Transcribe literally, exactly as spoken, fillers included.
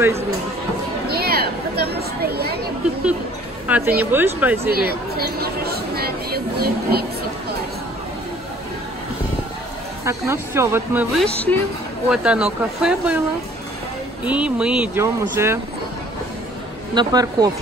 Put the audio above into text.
Возьми. Не, потому что я не буду. А ты не будешь базилик? Нет, ты можешь на любую пиццу класть. Так, ну все, вот мы вышли. Вот оно, кафе было. И мы идем уже на парковку.